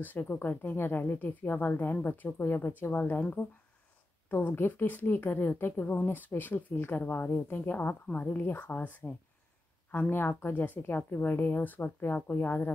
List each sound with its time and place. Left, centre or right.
0.0 s a woman's voice: left